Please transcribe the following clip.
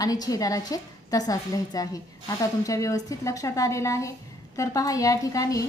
आणि छेदाला छेद तसाच लिहायचा आहे. आता तुमच्या व्यवस्थित लक्षात आलेलं आहे. तर पहा, या ठिकाणी.